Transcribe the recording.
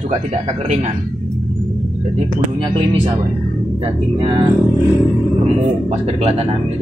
Juga tidak kekeringan. Jadi bulunya klinis apa? Dagingnya gemuk pas kelihatan hamil.